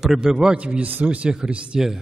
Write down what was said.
Пребывать в Иисусе Христе.